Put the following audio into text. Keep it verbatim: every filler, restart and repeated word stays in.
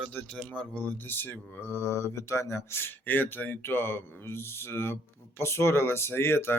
Передати Марвелу D C е, вітання, і это, і то, з- поссорилися, і это.